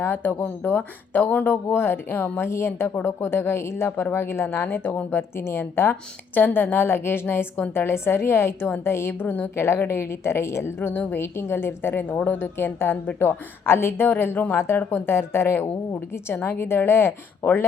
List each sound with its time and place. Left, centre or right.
0.0 s speech: left